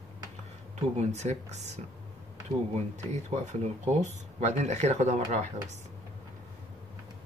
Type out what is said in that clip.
2.6 2.8، واقفل القوس، وبعدين الأخيرة اخدها مرة واحدة بس.